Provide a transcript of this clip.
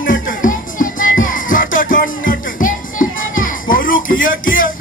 රට කන්නට බොරු කිය කිය.